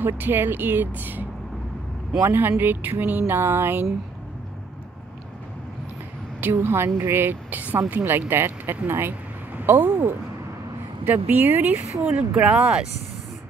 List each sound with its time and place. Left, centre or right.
0.0 s speech: right
2.2 s speech: right
6.4 s speech: right
12.0 s speech: centre